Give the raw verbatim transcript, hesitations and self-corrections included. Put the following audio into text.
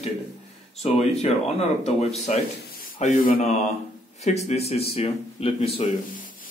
So if you're owner of the website, how you gonna fix this issue? Let me show you.